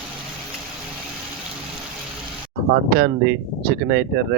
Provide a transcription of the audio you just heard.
అంతే అండి, చికెన్ అయితే.